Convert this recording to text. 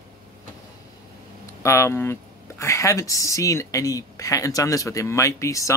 I haven't seen any patents on this, but there might be some.